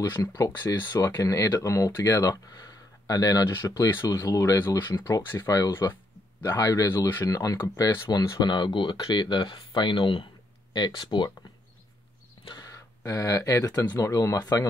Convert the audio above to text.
Resolution proxies so I can edit them all together, and then I just replace those low resolution proxy files with the high resolution uncompressed ones when I go to create the final export. Editing's not really my thing.